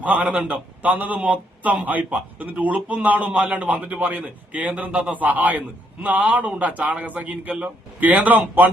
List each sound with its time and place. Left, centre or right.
0.0 s a man's voice: right
4.9 s a man's voice: right
5.1 s a man's voice: right
7.0 s a man's voice: right